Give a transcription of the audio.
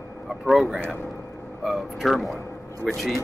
a program of turmoil, which he